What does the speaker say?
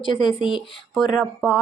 వచ్చేసేసి పొర్రపాటు.